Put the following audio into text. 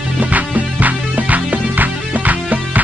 (no speech)